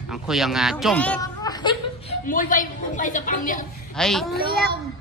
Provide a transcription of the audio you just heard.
អង្គុយយ៉ាងជុំ មួយវៃវៃទៅ5នាក់ ហើយ។